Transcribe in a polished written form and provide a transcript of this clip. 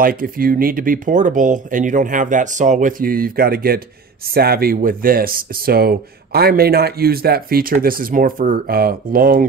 Like if you need to be portable and you don't have that saw with you, you've got to get savvy with this. So I may not use that feature. This is more for long